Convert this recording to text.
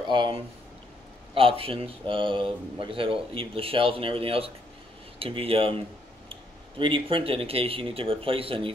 Options. Like I said, even the shells and everything else can be 3D printed in case you need to replace any.